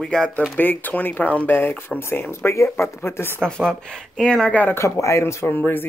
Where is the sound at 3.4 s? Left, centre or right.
Centre.